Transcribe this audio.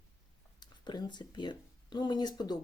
В принципі, ну, мені сподобалося.